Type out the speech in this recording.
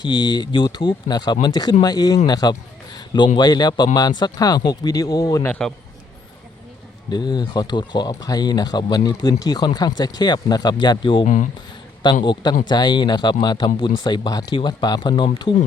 ที่ YouTube นะครับ มันจะขึ้นมาเองนะครับ ลงไว้แล้วประมาณสัก 5-6 วิดีโอนะครับ เด้อขอโทษขออภัยนะครับ วันนี้พื้นที่ค่อนข้างจะแคบนะครับญาติโยม ตั้งอกตั้งใจนะครับ มาทำบุญใส่บาตรที่วัดป่าพนมทุ่ง